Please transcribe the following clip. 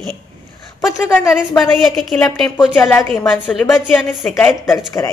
है। पत्रकार नरेश बारैया के खिलाफ टेम्पो चालक हिमांशु लिबाचिया ने शिकायत दर्ज कराई।